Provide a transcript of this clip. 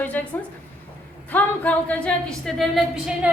Koyacaksınız. Tam kalkacak işte devlet bir şeyler.